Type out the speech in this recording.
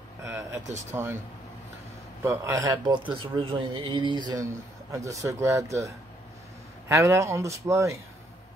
at this time. But I had bought this originally in the 80s, and I'm just so glad to have it out on display.